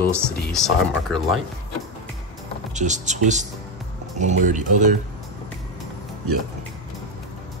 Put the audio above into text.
Goes to the Sidemarker light. Just twist one way or the other. Yeah.